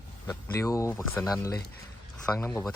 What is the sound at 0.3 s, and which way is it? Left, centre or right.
Speech, centre.